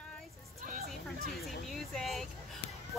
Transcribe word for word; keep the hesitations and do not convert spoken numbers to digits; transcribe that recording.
Guys, it's Teasy from Teasy Music.